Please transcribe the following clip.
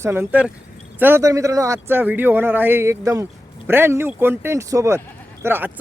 नंतर. चला तर मित्रांनो, आजचा व्हिडिओ होणार आहे एकदम brand new content सोबत. तर आजचा